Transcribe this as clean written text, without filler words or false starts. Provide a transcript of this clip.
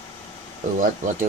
What do